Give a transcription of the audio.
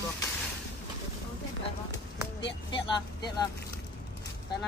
跌了，跌了。